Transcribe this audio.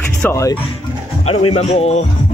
Sorry. I don't remember.